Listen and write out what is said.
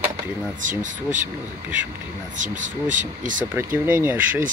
1378, ну запишем 1378. И сопротивление 6.